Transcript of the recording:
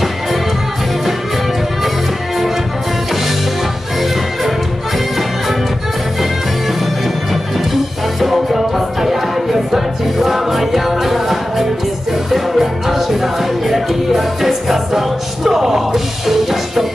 Тут от долгого стояния затекла моя нога, не стерпел я ожидания и опять сказал, что? Крикнул я, что.